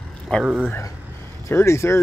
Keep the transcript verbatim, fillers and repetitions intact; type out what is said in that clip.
Our thirty-third.